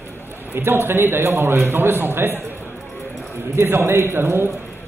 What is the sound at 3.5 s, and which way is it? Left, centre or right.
Speech, right.